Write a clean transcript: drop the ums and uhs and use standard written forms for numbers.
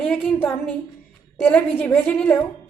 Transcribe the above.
কিন্তু আপনি তেলে ভেজে নিলেও।